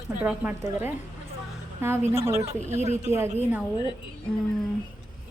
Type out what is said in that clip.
Drop ಮಾಡ್ತಾಯಿದ್ದಾರೆ. ನಾವಿನ್ನು ಹೊರಟ್ವಿ. ಈ ರೀತಿಯಾಗಿ ನಾವು.